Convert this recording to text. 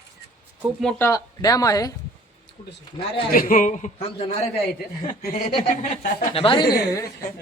खूप मोठा डॅम आहे. नारे आहे. आमचं नारे बी आहे इथे. नाही, भारी नाही.